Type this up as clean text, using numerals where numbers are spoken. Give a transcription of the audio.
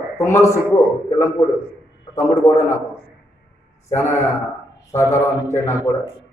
తుమ్మల సుబ్బు కిర్లంపూడి తమ్ముడు కూడా నాకు చాలా సహకారం అందించాడు నాకు కూడా.